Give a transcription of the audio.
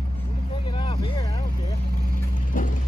You can take it off here, I don't care.